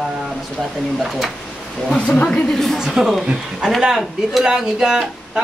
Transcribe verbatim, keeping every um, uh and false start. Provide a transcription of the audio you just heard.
Masugatan yung bato. So, so ano lang, dito lang, higa.